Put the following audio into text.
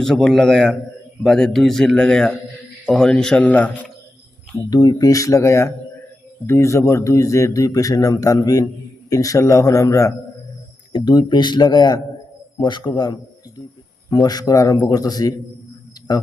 জবর লাগায়া, বাদে দুই জের লাগায়া, অহন ইনশাল্লাহ দুই পেশ লাগায়া, দুই জবর দুই জের দুই পেশের নাম তানবিন। ইনশাল্লাহ এখন আমরা দুই পেশ লাগায়া মস্করবাম, দুই মস্কর আরম্ভ করতেছি।